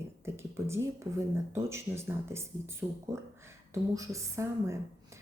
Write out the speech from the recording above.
Такі події, повинна точно знати свій цукор, тому що саме